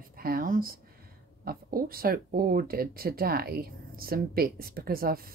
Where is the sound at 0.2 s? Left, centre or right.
Right.